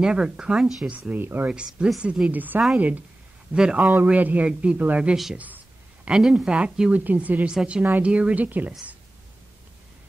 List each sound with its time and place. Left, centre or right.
0.0 s speech: centre
0.8 s speech: centre
1.5 s speech: centre
3.5 s speech: centre
3.9 s speech: right
5.1 s speech: centre